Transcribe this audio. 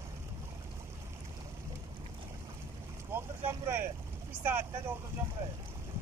Dolduracağım burayı. Bir saatte dolduracağım burayı.